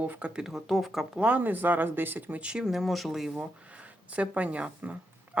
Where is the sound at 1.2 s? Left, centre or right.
Right.